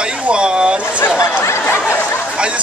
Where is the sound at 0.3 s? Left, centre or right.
Right.